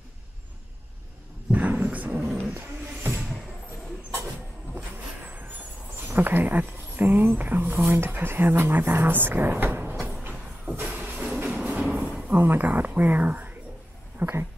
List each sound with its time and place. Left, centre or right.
1.5 s dog: right
2.5 s music: right
6.0 s speech: right
10.7 s vehicle: right
11.3 s train: right
12.3 s speech: right